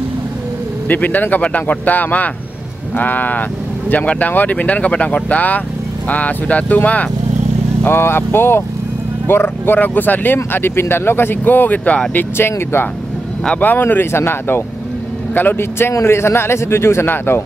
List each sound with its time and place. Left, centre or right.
0.8 s speech: left
7.9 s speech: left
12.4 s speech: left
13.6 s speech: left
15.3 s speech: left
15.9 s speech: left